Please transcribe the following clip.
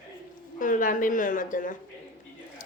Onu ben bilmiyorum adını.